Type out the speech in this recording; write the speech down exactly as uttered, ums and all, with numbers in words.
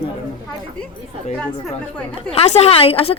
असं हा असं.